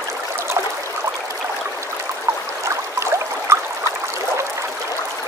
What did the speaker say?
(no speech)